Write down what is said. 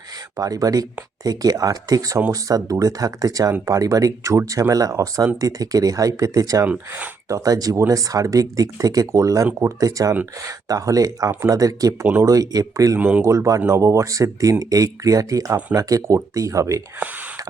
পারিবারিক থেকে আর্থিক সমস্যা দূরে থাকতে চান, পারিবারিক ঝুট ঝামেলা অশান্তি থেকে রেহাই পেতে চান তথা জীবনের সার্বিক দিক থেকে কল্যাণ করতে চান, তাহলে আপনাদেরকে 15ই এপ্রিল মঙ্গলবার নববর্ষের দিন এই ক্রিয়াটি আপনাকে করতেই হবে।